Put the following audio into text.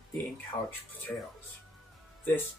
Being couch potatoes. This